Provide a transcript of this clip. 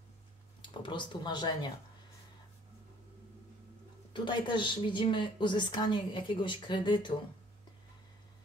Po prostu marzenia. Tutaj też widzimy uzyskanie jakiegoś kredytu.